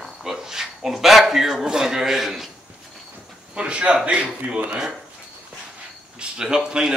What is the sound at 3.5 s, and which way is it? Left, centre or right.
A man's voice, right.